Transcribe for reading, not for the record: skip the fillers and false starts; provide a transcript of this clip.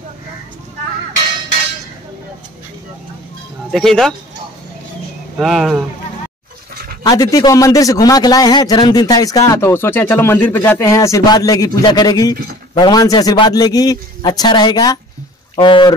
देखिए इधर। हाँ, आदित्य को हम मंदिर से घुमा के लाए हैं, जन्मदिन था इसका, तो सोचे चलो मंदिर पे जाते हैं, आशीर्वाद लेगी, पूजा करेगी, भगवान से आशीर्वाद लेगी, अच्छा रहेगा। और।